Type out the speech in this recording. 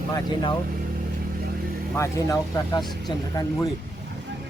माझे नाव प्रकाश चंद्रकांत मुळे.